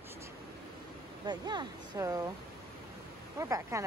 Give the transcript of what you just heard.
But yeah, so we're back kind